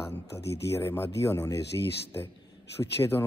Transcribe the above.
Di dire ma Dio non esiste, succedono.